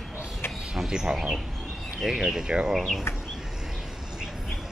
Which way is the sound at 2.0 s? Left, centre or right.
Centre.